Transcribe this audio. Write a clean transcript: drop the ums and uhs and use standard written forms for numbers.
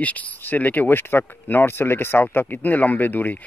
East से लेके waste तक, नॉर्थ से लेके साउथ तक, इतने लंबे दूरी।